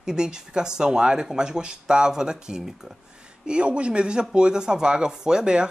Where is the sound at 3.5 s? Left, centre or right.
Right.